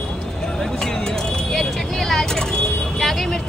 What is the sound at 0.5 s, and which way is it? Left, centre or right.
Vehicle, centre.